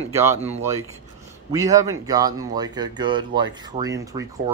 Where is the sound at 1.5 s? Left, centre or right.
Centre.